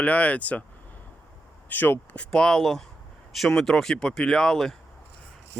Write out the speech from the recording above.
Валяється, що впало, що ми трохи попіляли.